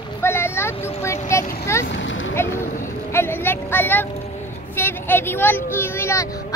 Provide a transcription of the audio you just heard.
For Allah to protect us and let Allah save everyone, even.